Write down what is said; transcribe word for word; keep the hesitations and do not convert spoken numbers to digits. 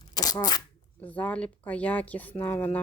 Така заліпка якісна, вона.